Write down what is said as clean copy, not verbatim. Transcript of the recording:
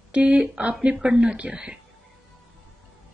कि आपने पढ़ना क्या है।